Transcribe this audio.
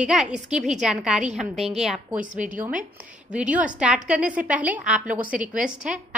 इसकी भी जानकारी हम देंगे आपको इस वीडियो में। वीडियो स्टार्ट करने से पहले आप लोगों से रिक्वेस्ट है,